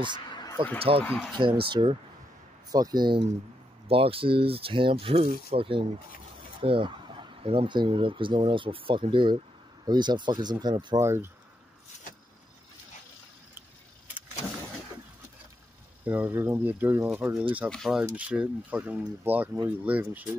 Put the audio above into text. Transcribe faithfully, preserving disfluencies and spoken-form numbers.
Fucking talkie canister, fucking boxes, hamper, fucking, yeah. And I'm cleaning it up because no one else will fucking do it. At least have fucking some kind of pride. You know, if you're gonna be a dirty motherfucker, at least have pride and shit and fucking blocking where you live and shit.